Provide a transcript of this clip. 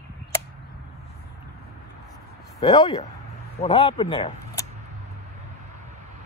Failure. What happened there?